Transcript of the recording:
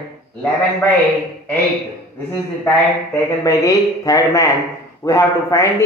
11 by 8. This is the time taken by the third man. We have to find the